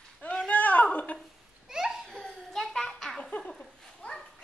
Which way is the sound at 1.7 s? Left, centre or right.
Centre.